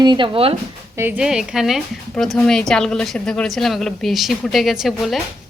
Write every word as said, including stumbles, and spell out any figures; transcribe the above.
বল। এই যে এখানে প্রথমে এই চালগুলো সেদ্ধ করেছিলাম, এগুলো বেশি ফুটে গেছে বলে।